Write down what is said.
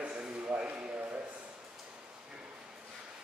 Meyers.